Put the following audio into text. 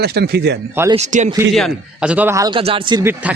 Holstein Friesian. Holstein Friesian. আচ্ছা, তবে হালকা জার্সির বিট।